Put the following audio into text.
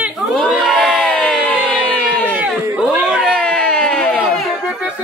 Hooray! Hooray!